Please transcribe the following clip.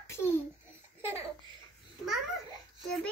P. Mama.